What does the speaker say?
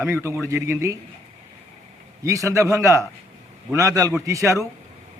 హామీ ఇవ్వటం కూడా జరిగింది. ఈ సందర్భంగా గుణార్థాలు కూడా తీశారు.